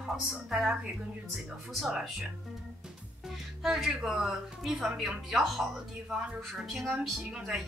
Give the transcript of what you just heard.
号色，大家可以根据自己的肤色来选。它的这个蜜粉饼比较好的地方就是偏干皮用在。